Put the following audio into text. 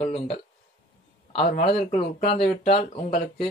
கொள்ளுங்கள். அவர் மனதிற்குள் உட்கார்ந்து விட்டால் உங்களுக்கு.